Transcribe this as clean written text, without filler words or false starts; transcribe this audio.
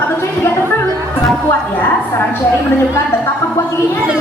The tree to get the fruit. Sangat kuat ya. Sekarang Cherry menunjukkan betapa kuat giginya.